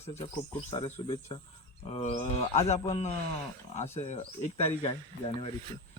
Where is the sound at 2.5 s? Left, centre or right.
Centre.